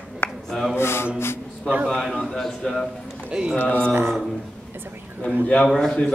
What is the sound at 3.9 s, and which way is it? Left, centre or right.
Speech, right.